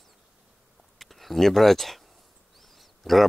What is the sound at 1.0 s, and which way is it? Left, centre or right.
Speech, centre.